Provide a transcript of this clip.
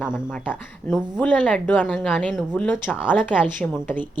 అనమాట. నువ్వుల లడ్డు అనగానే నువ్వుల్లో చాలా కాల్షియం ఉంటుంది.